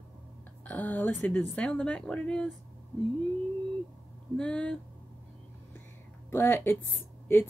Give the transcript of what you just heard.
Let's see, does it say on the back what it is? No. But it's